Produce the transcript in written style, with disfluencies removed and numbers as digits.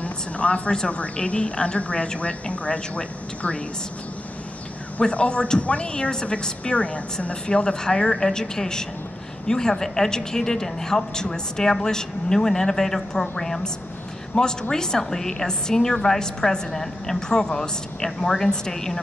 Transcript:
And offers over 80 undergraduate and graduate degrees. With over 20 years of experience in the field of higher education, you have educated and helped to establish new and innovative programs, most recently as Senior Vice President and Provost at Morgan State University.